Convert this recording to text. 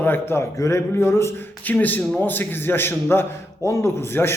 Da görebiliyoruz. Kimisinin 18 yaşında, 19 yaşında.